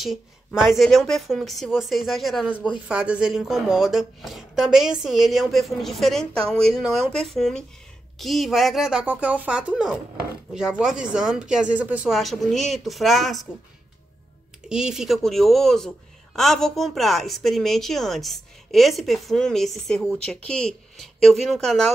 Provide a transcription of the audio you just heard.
Mas ele é um perfume que, se você exagerar nas borrifadas, ele incomoda. Também, assim, ele é um perfume diferentão. Ele não é um perfume que vai agradar qualquer olfato, não. Já vou avisando, porque às vezes a pessoa acha bonito o frasco e fica curioso. Ah, vou comprar. Experimente antes. Esse perfume, esse Cerruti aqui, eu vi no canal.